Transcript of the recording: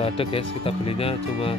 Ada guys, kita belinya cuma.